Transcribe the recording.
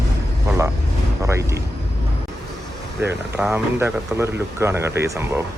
കൊള്ളാം, വെറൈറ്റി. ട്രാമിന്റെ അകത്തുള്ളൊരു ലുക്കാണ് കേട്ടോ ഈ സംഭവം.